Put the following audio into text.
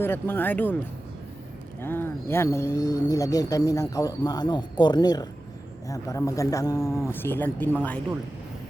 At mga idol. Yan, may nilagyan kami ng corner. Yan, para maganda ang sealant din, mga idol.